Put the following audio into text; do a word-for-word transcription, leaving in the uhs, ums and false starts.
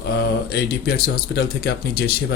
এই DPRC hospital থেকে আপনি যে সেবা।